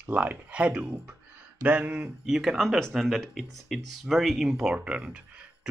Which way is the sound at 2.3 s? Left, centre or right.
Centre.